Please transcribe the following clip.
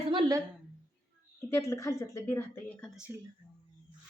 म्हणलं की त्यातलं खालच्यातलं बी राहतं एखादं शिल्लक.